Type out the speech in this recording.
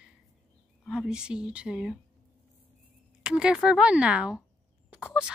I'm happy to see you too. Can we go for a run now? Of course.